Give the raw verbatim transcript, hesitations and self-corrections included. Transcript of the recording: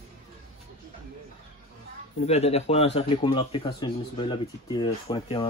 من بعد الاخوان نشرح لكم l'application بالنسبة الا بغيتي تكونيكتي.